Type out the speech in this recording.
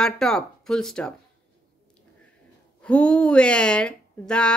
top, full stop. Who were the